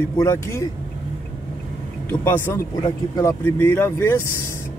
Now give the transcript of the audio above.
Por aqui, tô passando por aqui pela primeira vez.